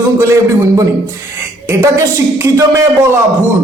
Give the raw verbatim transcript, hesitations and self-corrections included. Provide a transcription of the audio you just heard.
কইলে এমনি শুনবনি। এটাকে শিক্ষিত মেয়ে বলা ভুল।